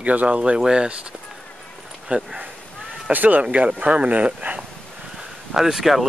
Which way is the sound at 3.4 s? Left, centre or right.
Right.